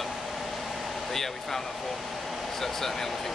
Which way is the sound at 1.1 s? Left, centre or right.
Centre.